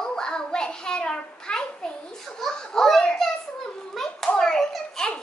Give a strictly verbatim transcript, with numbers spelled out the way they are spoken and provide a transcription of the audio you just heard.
A wet head or pie face, or just or any.